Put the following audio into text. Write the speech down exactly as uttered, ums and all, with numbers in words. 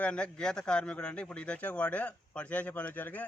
గీత కార్మికుడు అంటే ఇప్పుడు ఇది వచ్చే వాడు వాడు చేసే పని వచ్చేసరికి.